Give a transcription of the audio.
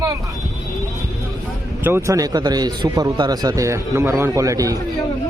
1431 super ઉતારા સાથે, number 1 quality.